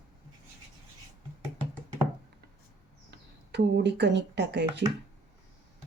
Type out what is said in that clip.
थोडी कणिक टाकायची.